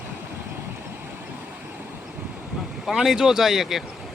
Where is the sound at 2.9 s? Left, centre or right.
Centre.